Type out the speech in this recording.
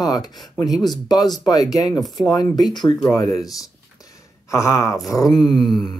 Park when he was buzzed by a gang of flying beetroot riders. Ha ha, vroom.